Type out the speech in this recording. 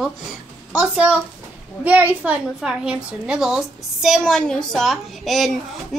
Also, very fun with our hamster Nibbles, the same one you saw in